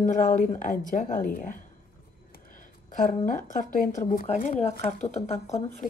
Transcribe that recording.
Generalin aja kali ya. Karena kartu yang terbukanya adalah kartu tentang konflik.